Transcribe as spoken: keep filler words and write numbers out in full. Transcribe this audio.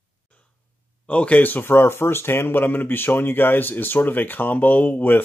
Okay, so for our first hand, what I'm gonna be showing you guys is sort of a combo with